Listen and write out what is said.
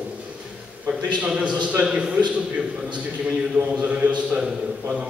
Фактично один з останніх виступів, а наскільки мені відомо, взагалі останній, пана.